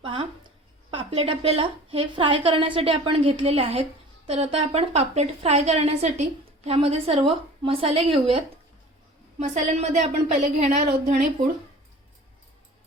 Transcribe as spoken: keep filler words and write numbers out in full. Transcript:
पहा, पापलेट आपल्याला हे फ्राय करण्यासाठी आपण घेतलेले आहेत. तर आता आपण पापलेट फ्राय करण्यासाठी ह्यामध्ये सर्व मसाले घेऊयात. मसाल्यांमध्ये आपण पहिले घेणार आहोत धणेपूड.